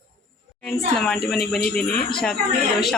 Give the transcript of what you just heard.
Friends, ನಮ್ಮ aunty ಮನೆಗೆ ಬಂದಿದ್ದೀನಿ. ಇದು.